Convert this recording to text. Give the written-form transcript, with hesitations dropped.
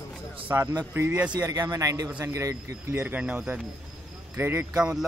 साथ में previous year के हमें 90% क्रेडिट क्लियर करने होते हैं। क्रेडिट का मतलब।